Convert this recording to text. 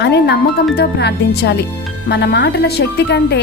అనే నమ్మకంతో ప్రార్థించాలి. మన మాటల శక్తి కంటే.